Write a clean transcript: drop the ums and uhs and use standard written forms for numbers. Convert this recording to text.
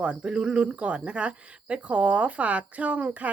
อนไปลุ้นๆก่อนนะคะ ไปขอฝากช่องค่ะ